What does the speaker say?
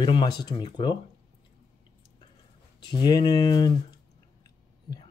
이런 맛이 좀 있고요. 뒤에는.